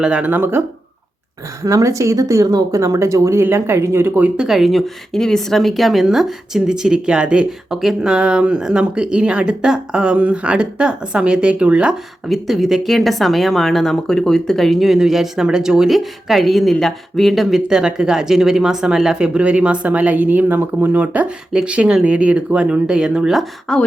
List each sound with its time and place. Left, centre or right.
0.0 s speech: centre
0.3 s speech: right
1.6 s speech: right
2.7 s speech: right
4.4 s speech: centre
12.3 s speech: centre
23.7 s speech: centre